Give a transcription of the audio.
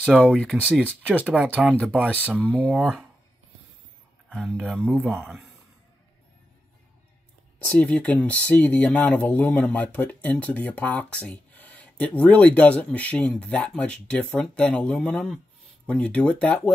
So you can see it's just about time to buy some more and move on. See if you can see the amount of aluminum I put into the epoxy. It really doesn't machine that much different than aluminum when you do it that way.